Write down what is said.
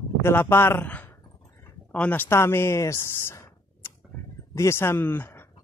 De la part on està més, diguéssim,